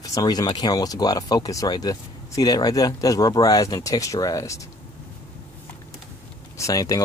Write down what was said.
For some reason, my camera wants to go out of focus right there. See that right there? That's rubberized and texturized. Same thing